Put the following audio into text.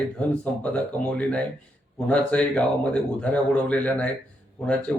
धन संपदा कमवली नाही, कुणाचंही गावामध्ये उधाऱ्या उडवलेल्या नाहीत, कुणाचे.